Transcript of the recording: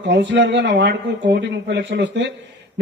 కౌన్సిలర్గా నా వార్డుకు 1,30,00,000 వస్తే.